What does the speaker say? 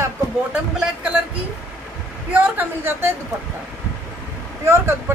आपको bottom black colour की, pure का मिल जाता है दुपट्टा, प्योर का दुपट्टा।